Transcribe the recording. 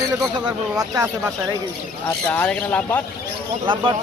নিলে 10,000 পড়বো, বাচ্চা আছে বাসায় রেখে দিচ্ছি। আচ্ছা, আর এখানে লাভবার্ড? লাভবার্ড।